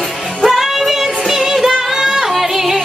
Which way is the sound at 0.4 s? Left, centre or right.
Centre.